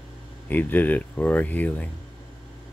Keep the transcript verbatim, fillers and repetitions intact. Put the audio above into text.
He did it for our healing.